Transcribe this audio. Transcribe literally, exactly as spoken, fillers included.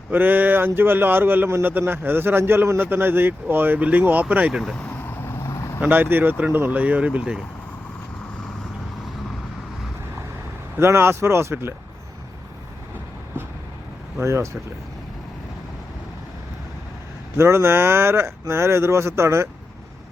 ഒരു അഞ്ച് കൊല്ലം ആറ് കൊല്ലം മുന്നേ തന്നെ, ഏകദേശം ഒരു അഞ്ച് കൊല്ലം മുന്നേ തന്നെ ഇത് ഈ ബിൽഡിംഗ് ഓപ്പൺ ആയിട്ടുണ്ട്. രണ്ടായിരത്തി ഇരുപത്തിരണ്ട് എന്നുള്ള ഈ ഒരു ബിൽഡിങ്. ഇതാണ് ആസ്ഫർ ഹോസ്പിറ്റൽ, ഈ ഹോസ്പിറ്റൽ. ഇതിനോട് നേരെ നേരെ എതിർവശത്താണ്.